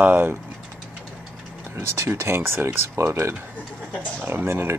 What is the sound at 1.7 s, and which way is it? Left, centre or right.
Speech, right.